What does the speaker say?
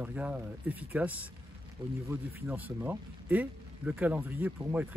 Efficace au niveau du financement et le calendrier pour moi est très